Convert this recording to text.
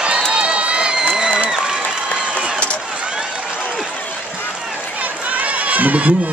Number 12.